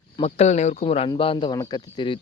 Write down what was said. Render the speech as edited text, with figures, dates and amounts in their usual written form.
மக்கள் அனைவருக்கும் ஒரு அன்பார்ந்த வணக்கத்தை தெரிவித்துக்.